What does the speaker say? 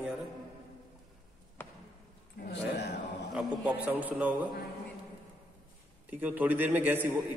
आ रहा है? आपको पॉप साउंड सुना होगा, ठीक है। वो थोड़ी देर में गैस ही वो।